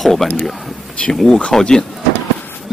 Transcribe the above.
后半句，请勿靠近。